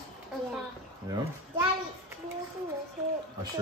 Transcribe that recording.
Yeah. Yeah? Daddy, can you open this one? I sure.